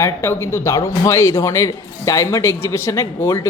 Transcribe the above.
টাও কিন্তু দারুণ হয় এই ধরনের ডায়মন্ড এক্সিবিশনে গোল্ড।